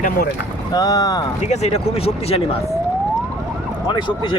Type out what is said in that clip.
এটা মরে না। ঠিক আছে, এটা খুবই শক্তিশালী মাছ, অনেক শক্তিশালী।